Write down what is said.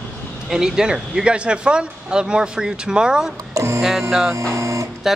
And eat dinner. You guys have fun. I'll have more for you tomorrow. And that.